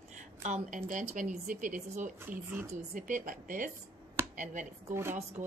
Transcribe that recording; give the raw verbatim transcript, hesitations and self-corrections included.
Um, and then when you zip it, it's also easy to zip it like this. And when it go down, go.